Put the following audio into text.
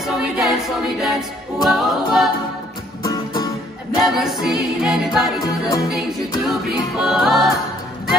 For me, dance for me, dance. Whoa, whoa. I've never seen anybody do the things you do before.